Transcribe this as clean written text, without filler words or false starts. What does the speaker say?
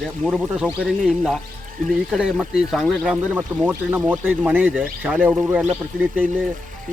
ಮೂಲಭೂತ ಸೌಕರ್ಯನೇ ಇಲ್ಲ ಇಲ್ಲಿ. ಈ ಕಡೆ ಮತ್ತು ಈ ಸಾಂಗ್ವೆ ಗ್ರಾಮದಲ್ಲಿ ಮತ್ತು 30ರಿಂದ 35 ಮನೆ ಇದೆ. ಶಾಲೆ ಹುಡುಗರು ಎಲ್ಲ ಪ್ರತಿನಿತ್ಯ ಇಲ್ಲಿ.